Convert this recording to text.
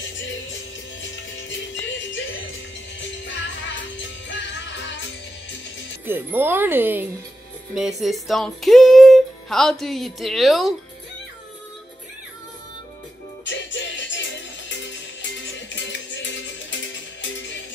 Good morning, Mrs. Donkey. How do you do?